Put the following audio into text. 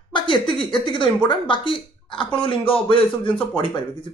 ବାକି ଏତିକି ତ ଇମ୍ପୋର୍ଟାଣ୍ଟ। ବାକି ଆପଣଙ୍କ ଲିଙ୍ଗ, ଅବ୍ୟୟ ଏସବୁ ଜିନିଷ ପଢିପାରିବେ କିଛି।